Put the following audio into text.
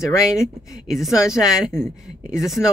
It raining? Is it sunshine? Is it snow?